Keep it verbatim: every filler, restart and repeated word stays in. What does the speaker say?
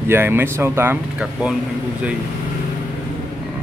Dài mét sáu tám, carbon Fuji.